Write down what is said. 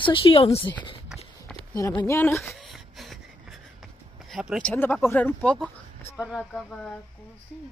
8:11 de la mañana, aprovechando para correr un poco. Para acabar.